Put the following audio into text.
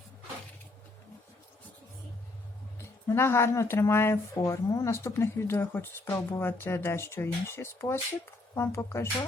Вона гарно тримає форму. В наступних відео я хочу спробувати дещо інший спосіб, вам покажу.